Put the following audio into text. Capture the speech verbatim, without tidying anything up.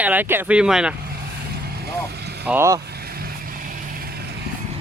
อะไรแกะฟิล์มไหมนะ อ๋อ